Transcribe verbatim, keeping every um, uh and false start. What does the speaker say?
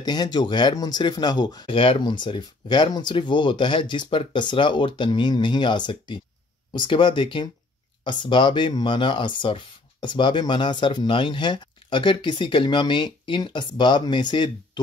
हैं जो गैर मुनसरिफ ना हो। गैर मुनसरिफ गैर मुनसरिफ वो होता है जिस पर कसरा और तनवीन नहीं आ सकती। उसके बाद देखें असबाब मना सर्फ। असबाब मना सर्फ नाइन है। अगर किसी कलिमा में इन असबाब में से दो।